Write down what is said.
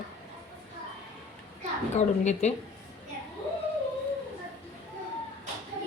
काढून घेते.